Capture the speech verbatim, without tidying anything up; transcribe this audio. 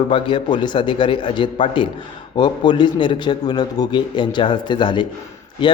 विभागीय पोलीस अधिकारी अजित पाटील व पोलीस निरीक्षक विनोद घुगे यांच्या हस्ते झाले. या.